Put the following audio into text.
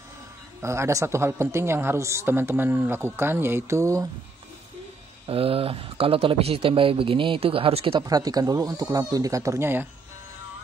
Ada satu hal penting yang harus teman-teman lakukan, yaitu kalau televisi standby begini itu harus kita perhatikan dulu untuk lampu indikatornya ya.